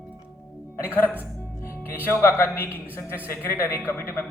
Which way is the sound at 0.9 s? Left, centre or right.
Left.